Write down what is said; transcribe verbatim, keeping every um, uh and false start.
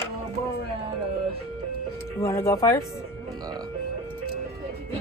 You wanna go first? Nah.